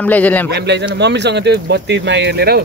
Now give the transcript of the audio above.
ल्याइज, lamp. Lamp ल्याइज न मम्मीसँग त्यो बत्ती मागेर लिएर आऊ।